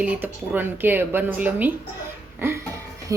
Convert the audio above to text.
तर पुरण के बनवलं मी.